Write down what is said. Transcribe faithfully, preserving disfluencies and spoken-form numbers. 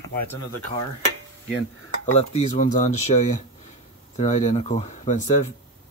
Why it's under the car. Again, I left these ones on to show you. They're identical, but instead of